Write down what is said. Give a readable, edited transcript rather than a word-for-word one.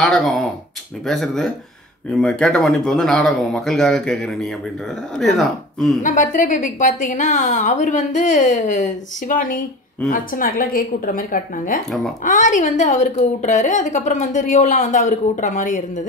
நாடகம் நீ பேசுறது, நீ கேட்ட மன்னிப்பு வந்து நாடகம், மக்களுக்காக கேட்குற நீ அப்படின்றது அதே தான். ஆனால் பர்த்டே பேபிக்கு பார்த்தீங்கன்னா அவர் வந்து சிவானி அர்ச்சனாக்கெல்லாம் கேக் ஊட்டுற மாதிரி காட்டினாங்க. ஆரி வந்து அவருக்கு ஊட்டுறாரு. அதுக்கப்புறம் வந்து ரியோலாம் வந்து அவருக்கு ஊட்டுற மாதிரி இருந்தது.